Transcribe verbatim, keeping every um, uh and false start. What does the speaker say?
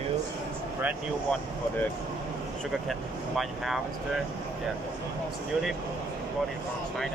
New, brand new one for the sugarcane combine harvester. Yeah, it's newly imported from China.